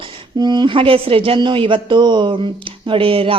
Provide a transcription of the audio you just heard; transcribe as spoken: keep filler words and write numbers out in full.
ಮ್, ಹಾಗೆ ಸೃಜನ್ನು ಇವತ್ತು ನೋಡಿ.